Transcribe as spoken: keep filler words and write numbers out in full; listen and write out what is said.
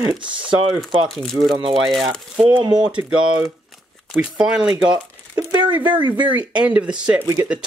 So fucking good on the way out. Four more to go. We finally got the very, very, very end of the set. We get the